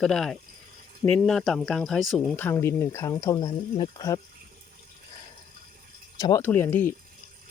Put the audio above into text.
ก็ได้ เน้นหน้าต่ำกลางท้ายสูงทางดินหนึ่งครั้งเท่านั้นนะครับ เฉพาะทุเรียนที่